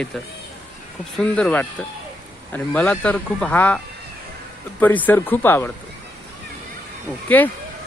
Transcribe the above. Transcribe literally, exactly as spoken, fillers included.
इथं खूप सुंदर वाटतं आणि मला तर खूप हा परिसर खूप आवडतो. ओके.